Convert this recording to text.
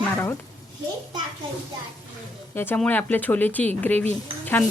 आहोत. याच्यामुळे आपल्या छोलेची ग्रेव्ही छान.